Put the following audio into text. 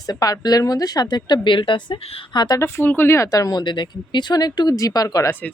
পার্পলের মধ্যে, সাথে একটা বেল্ট আছে। হাতাটা ফুলকলি হাতার মধ্যে দেখেন, পিছনে একটু জিপার করা আছে।